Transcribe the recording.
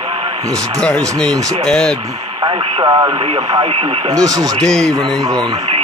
This guy's name's Ed. Thanks for your patience. This is Dave in England.